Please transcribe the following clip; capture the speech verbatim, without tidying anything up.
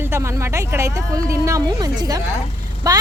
వెళ్తాం అనమాట. ఇక్కడైతే ఫుల్ తిన్నాము మంచిగా. బాయ్.